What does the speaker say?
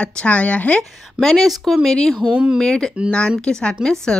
अच्छा आया है। मैंने इसको मेरी होममेड नान के साथ में सर्व।